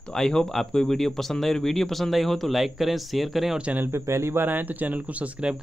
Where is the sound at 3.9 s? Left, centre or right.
Right.